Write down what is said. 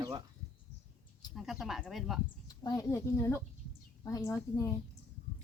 นั่งคัตมาก็เป็นบ่ ไว้ให้เอื้อยกินเลยลูก ไว้ให้ย้อยกินแน่